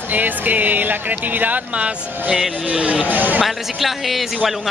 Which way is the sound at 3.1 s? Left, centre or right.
Right.